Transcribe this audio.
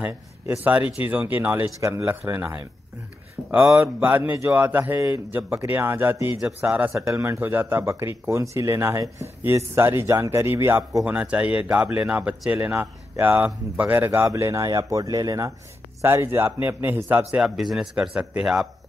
है, ये सारी चीज़ों की नॉलेज कर रख लेना है। और बाद में जो आता है, जब बकरियां आ जाती, जब सारा सेटलमेंट हो जाता, बकरी कौन सी लेना है, ये सारी जानकारी भी आपको होना चाहिए। गाब लेना, बच्चे लेना या बगैर गाब लेना या पोटले लेना, सारी अपने अपने हिसाब से आप बिजनेस कर सकते हैं। आप।